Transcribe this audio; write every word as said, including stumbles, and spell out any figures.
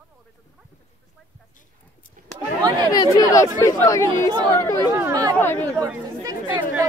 One, two ducks, three fucking.